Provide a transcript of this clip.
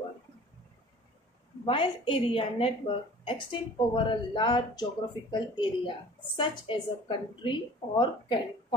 Wide area network extend over a large geographical area such as a country or